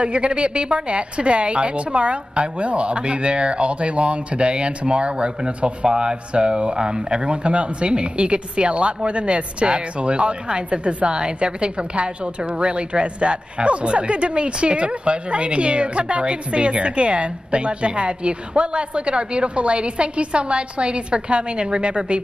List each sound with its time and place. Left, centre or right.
0.0 s a woman's voice: right
5.9 s a woman's voice: right
11.1 s a woman's voice: right